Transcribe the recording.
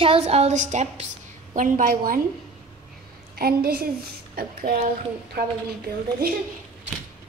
Tells all the steps one by one. And this is a girl who probably built it.